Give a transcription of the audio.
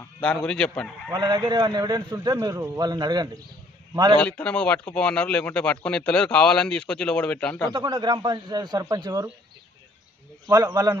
దాని గురించి చెప్పండి. వాళ్ళ దగ్గర ఏమైనా ఎవిడెన్స్ ఉంటే మీరు వాళ్ళని అడగండి. మా దగ్గర ఇత్తనేమో పట్టుకుపోమన్నారు, లేకుంటే పట్టుకుని ఎత్తలేరు, కావాలని తీసుకొచ్చి లోపల పెట్టా అంటారు. కొత్తకొండ గ్రామ పంచాయతీ సర్పంచ్ ఎవరు? వాళ్ళని.